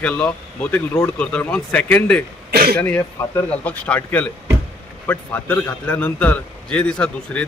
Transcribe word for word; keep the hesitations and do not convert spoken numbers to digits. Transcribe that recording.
केल्लो, बहुतेक रोड करतले म्हणून. सेकंड डे तेंच्यांनी हे फातर घालपाक स्टार्ट केले, बट फातर घातल्या नंतर जे दिसा दुसरे.